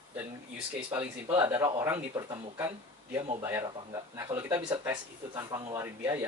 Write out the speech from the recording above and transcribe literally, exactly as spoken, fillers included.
Dan use case paling simple adalah orang dipertemukan, dia mau bayar apa enggak. Nah, kalau kita bisa tes itu tanpa ngeluarin biaya.